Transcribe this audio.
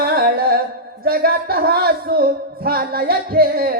जगात हासू झालाय खेळ.